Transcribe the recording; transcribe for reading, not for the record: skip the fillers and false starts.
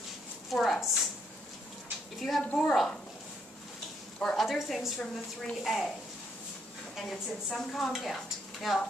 For us, if you have boron or other things from the 3A, and it's in some compound. Now,